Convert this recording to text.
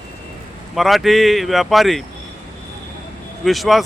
मराठी व्यापारी विश्वास.